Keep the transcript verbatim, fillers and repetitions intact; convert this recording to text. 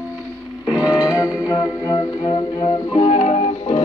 (no speech)